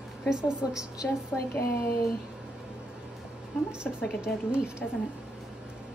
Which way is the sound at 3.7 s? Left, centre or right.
Centre.